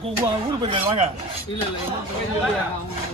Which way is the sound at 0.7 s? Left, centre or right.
Centre.